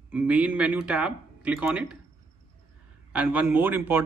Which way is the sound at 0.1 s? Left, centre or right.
Centre.